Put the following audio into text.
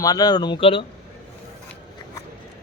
మాట్లాడ రెండు ముక్కలు.